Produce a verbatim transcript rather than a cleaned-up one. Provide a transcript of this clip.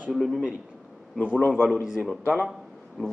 Sur le numérique. Nous voulons valoriser nos talents.